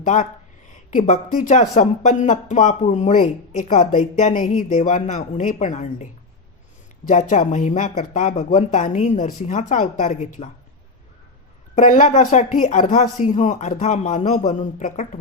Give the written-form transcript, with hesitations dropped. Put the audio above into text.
म्हणतात की भक्तीच्या संपन्नत्वामुळे एका दैत्यानेही देवांना उणेपण आणले, ज्याच्या महिम्याकरता भगवंतांनी नरसिंहाचा अवतार घेतला. प्रल्हादासाठी अर्धा सिंह अर्धा मानव बनून प्रकट.